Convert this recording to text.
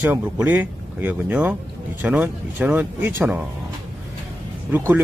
시험 브로콜리 가격은요 2,000원, 2,000원, 2,000원. 브로콜리.